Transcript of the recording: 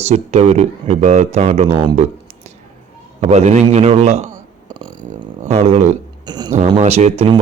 സുറ്റ ഒരു ഇബാദത്താണല്ലോ നോമ്പ്. അപ്പോൾ അതിനിങ്ങനെയുള്ള ആളുകൾ ആമാശയത്തിനും.